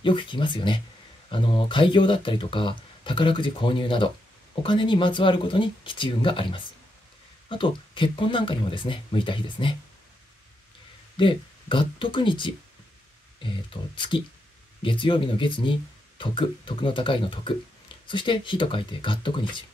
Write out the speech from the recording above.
よく聞きますよね。開業だったりとか、宝くじ購入など、お金にまつわることに吉運があります。あと、結婚なんかにもですね、向いた日ですね。で、合徳日、月、月曜日の月に徳、徳の高いの徳、そして日と書いて合徳日。